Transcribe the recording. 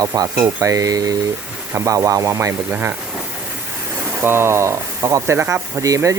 เอาฝาสูบไป ทำบ่าวาล์วมาใหม่หมดแล้วฮะ ก็ประกอบเสร็จแล้วครับ พอดีไม่ได้